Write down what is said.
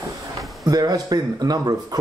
There has been a number of